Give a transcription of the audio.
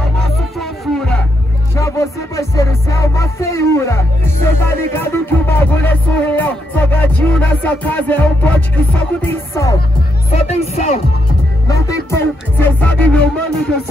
Eu mostro fofura. Já você, parceiro, cê é uma feiura. Cê tá ligado que o bagulho é surreal. Salgadinho nessa casa é um pote que só tem sal. Só tem sal, não tem pão. Cê sabe, meu mano, que eu